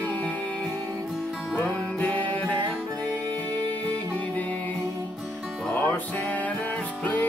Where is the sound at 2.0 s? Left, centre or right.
Left.